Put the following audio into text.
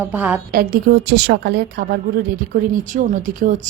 ভাত। একদিকে হচ্ছে সকালের খাবারগুলো রেডি করে নিচ্ছি, অন্যদিকে হচ্ছে।